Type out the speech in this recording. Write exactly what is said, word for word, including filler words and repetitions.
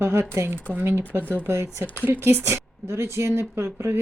Багатенько, мені подобається кількість. До речі, я не провіряла.